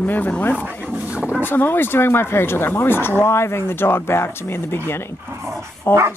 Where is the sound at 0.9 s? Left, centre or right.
Right.